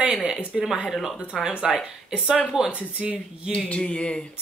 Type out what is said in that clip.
Saying it, it's been in my head a lot of the times. Like, it's so important to do you. Do you.